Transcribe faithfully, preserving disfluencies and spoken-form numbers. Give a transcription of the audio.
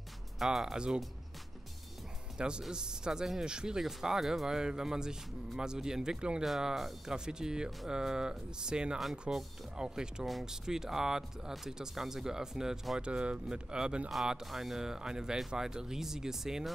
Ja, also das ist tatsächlich eine schwierige Frage, weil wenn man sich mal so die Entwicklung der Graffiti-Szene anguckt, auch Richtung Street Art hat sich das Ganze geöffnet, heute mit Urban Art eine, eine weltweit riesige Szene.